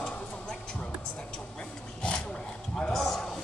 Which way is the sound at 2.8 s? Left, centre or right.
Centre.